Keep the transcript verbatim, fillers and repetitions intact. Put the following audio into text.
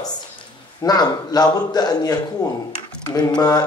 نعم، لابد أن يكون مما.